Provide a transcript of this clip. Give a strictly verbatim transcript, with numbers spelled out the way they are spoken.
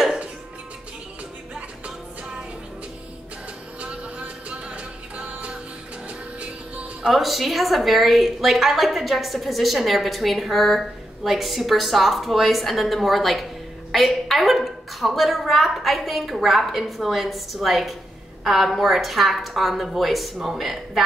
Oh, she has a very, like, I like the juxtaposition there between her, like, super soft voice and then the more, like, I, I would call it a rap, I think, rap influenced, like, uh, more attacked on the voice moment. That